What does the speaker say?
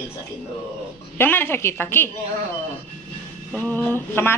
Sakit, Dok. Yang mana sakit? Kaki? Ini, oh. Oh, kemarin.